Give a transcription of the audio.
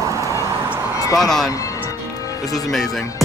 Spot on. This is amazing.